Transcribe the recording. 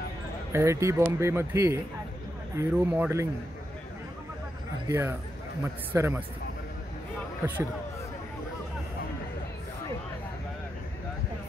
IIT Bombay मध्ये arrow modelling अद्य मत्सरमस्ति, पश्यतु।